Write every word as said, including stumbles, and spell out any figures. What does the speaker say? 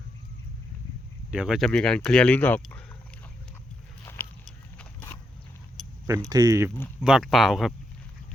เดี๋ยวก็จะมีการเคลียร์ลิงก์ออก เป็นที่ว่างเปล่าครับ